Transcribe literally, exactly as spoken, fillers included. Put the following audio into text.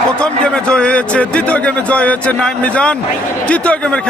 প্রথম গেমে জয় হয়েছে, দ্বিতীয় গেমে জয় হয়েছে নাইম মিজান, তৃতীয় গেমের।